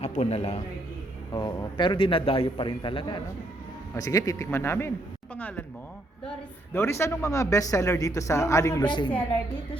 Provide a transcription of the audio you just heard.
Apo na lang. Oo. Pero dinadayo pa rin talaga, no? O, sige, titikman namin. Pangalan mo? Doris. Doris, anong mga bestseller dito sa Aling Yung mga Lucing? bestseller dito.